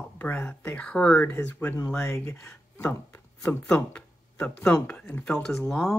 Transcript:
Breath. They heard his wooden leg thump, thump, thump, thump, thump, and felt his long